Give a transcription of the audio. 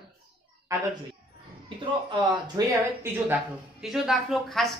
આગળ જોઈએ મિત્રો, જોઈએ હવે ત્રીજો દાખલો. ત્રીજો દાખલો ખાસ.